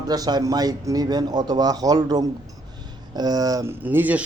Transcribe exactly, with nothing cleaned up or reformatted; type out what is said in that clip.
মাদ্রাসায় মাইক নেবেন অথবা হল রুম নিজস্ব।